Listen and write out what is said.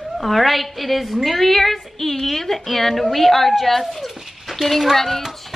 All right, it is New Year's Eve and we are just getting ready.